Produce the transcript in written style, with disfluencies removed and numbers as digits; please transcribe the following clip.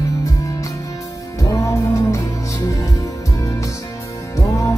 One more chance. One.